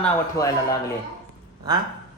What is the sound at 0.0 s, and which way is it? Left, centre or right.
Speech, centre.